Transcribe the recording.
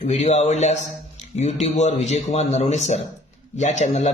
Video आवडल्यास यूट्यूबवर Vijaykumar Naravane sir या चॅनलला.